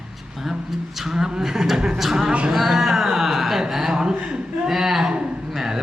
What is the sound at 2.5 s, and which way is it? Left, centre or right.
Music, centre.